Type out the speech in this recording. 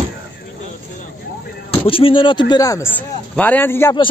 3000 dan o'tib beramiz. Variantga gaplashamiz.